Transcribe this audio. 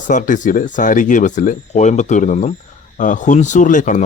KSRTCയുടെ സാരിഗെ ബസ്സിൽ കോയമ്പത്തൂരിൽ നിന്നും ഹുൻസൂറിലേക്കാണ്.